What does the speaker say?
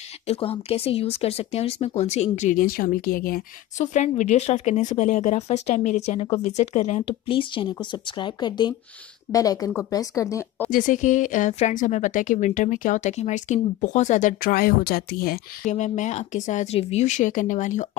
इसको हम कैसे यूज़ कर सकते हैं और इसमें कौन से इंग्रेडिएंट्स शामिल किए गए हैं। So friend, video start करने से पहले अगर आप फर्स्ट टाइम मेरे चैनल को विजिट कर रहे हैं तो प्लीज़ चैनल को सब्सक्राइब कर दें, बेल आइकन को प्रेस कर दें। जैसे कि फ्रेंड्स, हमें पता है कि विंटर में क्या होता है कि हमारी स्किन बहुत ज़्यादा ड्राई हो जाती है। ये मैं आपके साथ रिव्यू शेयर करने वाली हूँ।